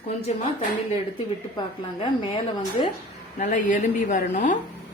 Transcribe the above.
கொஞ்சமா தண்ணியில் எடுத்து விட்டு பார்க்கலாங்க. மேலே வந்து நல்லா எலும்பி வரணும்.